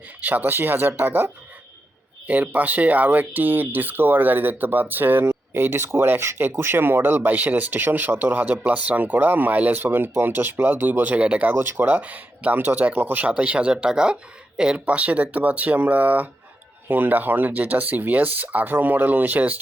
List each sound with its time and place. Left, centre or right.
0.2 s speech: right
2.2 s speech: right
11.5 s speech: right
13.3 s speech: centre
14.8 s speech: right